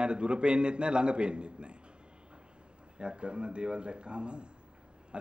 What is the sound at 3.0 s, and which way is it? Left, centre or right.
Speech, right.